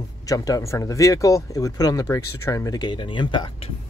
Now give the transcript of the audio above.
Jumped out in front of the vehicle, it would put on the brakes to try and mitigate any impact.